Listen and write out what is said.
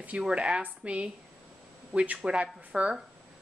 If you were to ask me which would I prefer,